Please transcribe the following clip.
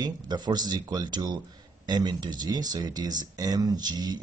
The force is equal to m into g, so it is mg.